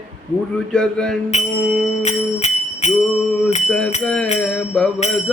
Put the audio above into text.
குரு சரணம். துஸ்தர பவ.